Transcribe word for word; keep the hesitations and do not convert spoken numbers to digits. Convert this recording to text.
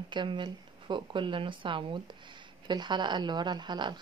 نكمل فوق كل نص عمود في الحلقة اللي ورا الحلقة.